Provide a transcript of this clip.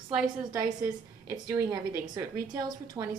Slices, dices, it's doing everything. So it retails for 20.